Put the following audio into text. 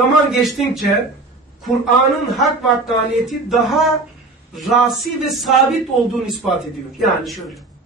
Zaman geçtikçe Kur'an'ın hak ve hakkaniyeti daha rasi ve sabit olduğunu ispat ediyor. Yani şöyle.